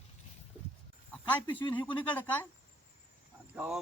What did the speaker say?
काय पिशवी हे कोणीकडे काय? गावा.